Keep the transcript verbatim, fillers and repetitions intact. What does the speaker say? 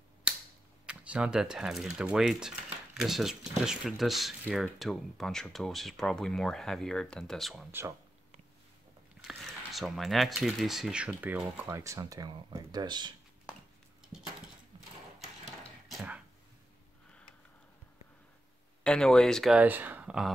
It's not that heavy. The weight, this is this this here two bunch of tools is probably more heavier than this one. So, so my next E D C should be look like something like this. Yeah. Anyways, guys. Uh,